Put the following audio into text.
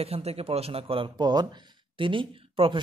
এখান থেকে পড়াশোনা করার পর তিনি প্রফেসর।